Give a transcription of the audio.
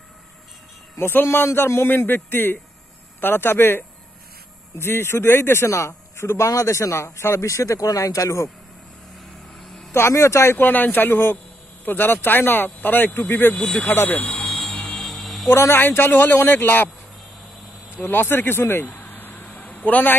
মুসলমান যার মুমিন ব্যক্তি, তারা চাবে যে শুধু এই দেশে না, শুধু বাংলাদেশে না, সারা বিশ্বেতে কোরআন আইন চালু হোক। তো আমিও চাই কোরআন আইন চালু হোক। তো যারা চায় না তারা একটু বিবেক বুদ্ধি খাটাবেন। কোরআন আইন চালু হলে অনেক লাভ, লসের কিছু নেই। কোরআন।